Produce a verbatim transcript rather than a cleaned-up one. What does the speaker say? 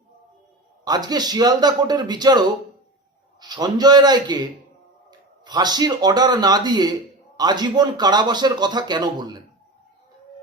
আজকে শিয়ালদা কোর্টের বিচারক সঞ্জয় রায়কে ফাঁসির অর্ডার না দিয়ে আজীবন কারাবাসের কথা কেন বললেন?